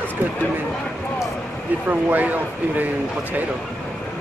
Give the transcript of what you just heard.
It's good to me. Different way of eating potato.